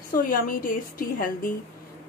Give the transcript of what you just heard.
So yummy, tasty, healthy.